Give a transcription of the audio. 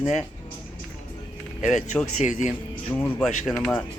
Evet, çok sevdiğim Cumhurbaşkanıma.